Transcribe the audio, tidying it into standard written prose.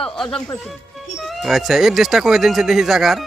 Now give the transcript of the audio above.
অজম করছি। আচ্ছা, এড্রেসটা কই দিনছে দেখি জায়গার।